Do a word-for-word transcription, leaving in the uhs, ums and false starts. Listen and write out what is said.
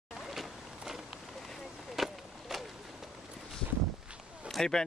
Hey, Ben.